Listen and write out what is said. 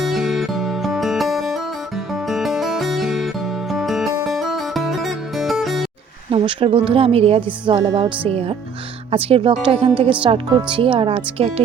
নমস্কার বন্ধুরা, আমি Riya, this is all about share. আজকের ব্লগটা এখান থেকে স্টার্ট করছি। আর আজকে একটা